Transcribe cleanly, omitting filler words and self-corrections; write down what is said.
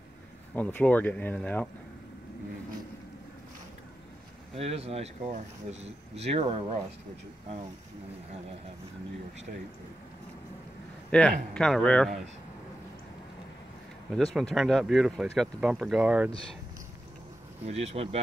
On the floor getting in and out. Mm-hmm. It is a nice car. There's zero rust, which I don't know how that happens in New York State. But yeah, kind of rare. Nice. But this one turned out beautifully. It's got the bumper guards. We just went back.